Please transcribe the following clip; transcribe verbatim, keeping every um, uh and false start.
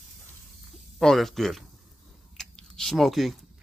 Oh, that's good. Smoky.